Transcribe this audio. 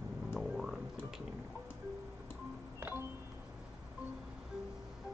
Nor, I'm thinking.